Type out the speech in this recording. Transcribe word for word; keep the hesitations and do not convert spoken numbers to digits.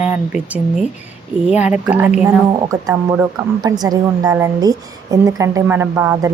అనిపించింది. ఏ ఆడపిల్లకైనా ఒక తమ్ముడు కంపల్సరీగా ఉండాలండి. ఎందుకంటే మన బాధలు.